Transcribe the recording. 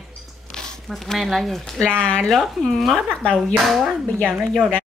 Maternelle là gì? Là lớp mới bắt đầu vô á, bây giờ nó vô đã.